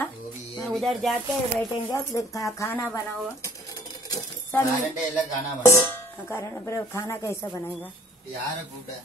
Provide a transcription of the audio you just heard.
मैं उधर जाके बैठेंगे, खाना बनाओ सब। खाना बना। खाना कैसा बनाएगा? यार।